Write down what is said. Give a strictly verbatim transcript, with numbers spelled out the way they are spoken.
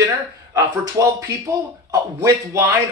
Dinner uh, for twelve people uh, with wine.